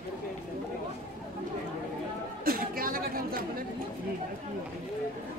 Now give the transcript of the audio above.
क्या लगा?